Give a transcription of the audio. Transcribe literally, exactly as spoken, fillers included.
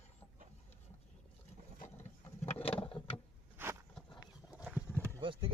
बस.